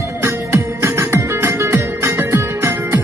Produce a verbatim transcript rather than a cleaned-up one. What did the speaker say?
(no speech)